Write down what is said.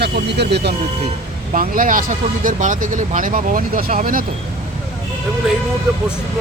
কর্মীদের বেতন বৃদ্ধি, বাংলায় আশাকর্মীদের বাড়াতে গেলে ভাঁড়ে মা ভবানী দশা হবে না তো? দেখুন, এই মুহূর্তে পশ্চিমবঙ্গ।